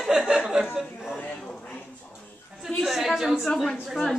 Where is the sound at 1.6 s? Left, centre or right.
Left.